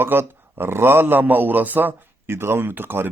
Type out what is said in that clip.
Fakat ra lama uğrasa idgam-ı mütekaribe.